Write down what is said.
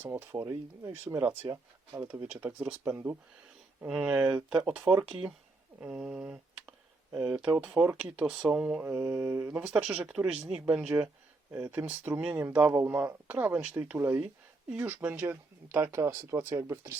Są otwory. No i w sumie racja, ale to wiecie, tak z rozpędu. Te otworki to są, no wystarczy, że któryś z nich będzie tym strumieniem dawał na krawędź tej tulei i już będzie taka sytuacja jakby.